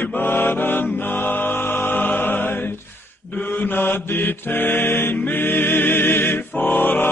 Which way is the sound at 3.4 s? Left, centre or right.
Left.